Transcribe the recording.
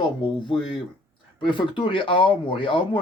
В префектурі Аоморі. Аоморі.